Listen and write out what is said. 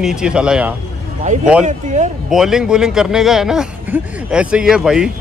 नहीं चाहिए साला यहाँ। बॉलिंग बॉलिंग करने का है ना, ऐसे ही है भाई।